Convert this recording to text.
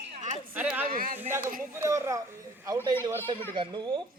అరే ఆగు, ఇందాక ముగ్గురు ఎవరు అవుట్ అయింది వరుస మీటుగా నువ్వు.